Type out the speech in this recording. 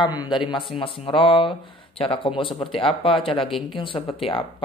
Dari masing-masing role, cara combo seperti apa, cara ganking seperti apa.